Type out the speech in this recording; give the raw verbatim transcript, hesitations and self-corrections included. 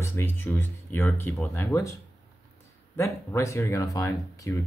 Firstly, choose your keyboard language. Then right here you're gonna find key.